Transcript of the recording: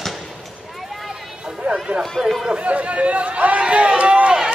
Al bianco la serie numero 7.